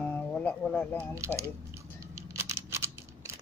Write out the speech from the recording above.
Wala-wala lang ang pait.